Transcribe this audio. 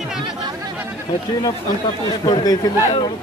ହେଠି ନ ଏନ୍ତା ପୁସ୍ କରିଦେଇଥିଲି।